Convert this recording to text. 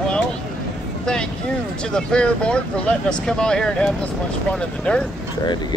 Well, thank you to the Fair Board for letting us come out here and have this much fun in the dirt. Trying to get.